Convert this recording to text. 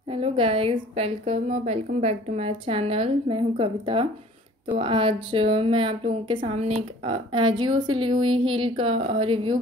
Hello guys, welcome और welcome back to my channel. मैं हूं कविता। तो आज मैं आप लोगों के सामने एक एजियो से ली हुई हील का रिव्यू।